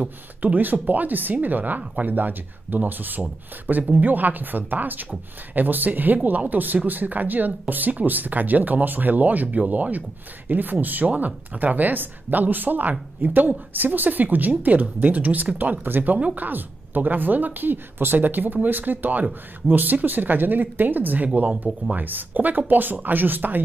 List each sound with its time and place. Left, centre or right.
0.4 s speech: right